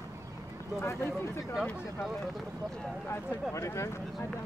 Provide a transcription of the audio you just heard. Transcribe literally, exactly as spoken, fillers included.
At least he took ownership of it. I took What did you say? I.